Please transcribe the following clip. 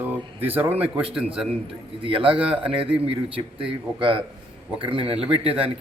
These are all my questions, and ఇది ఎలాగా అనేది మీరు చెప్తే ఒకరిని నిలబెట్టేదానికి.